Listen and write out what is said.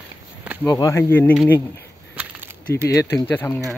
บอกว่าให้ยืนนิ่งๆ GPS ถึงจะทำงาน